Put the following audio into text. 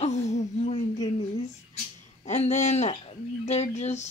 Oh my goodness. And then they're just